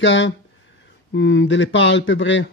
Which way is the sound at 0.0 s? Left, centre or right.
Left.